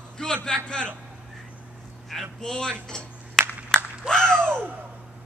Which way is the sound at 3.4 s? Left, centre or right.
Centre.